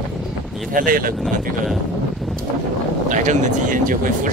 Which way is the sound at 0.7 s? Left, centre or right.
Right.